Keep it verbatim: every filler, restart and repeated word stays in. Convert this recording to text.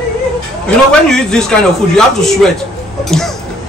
You know, when you eat this kind of food, you have to sweat.